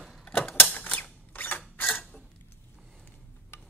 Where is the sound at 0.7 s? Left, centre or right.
Left.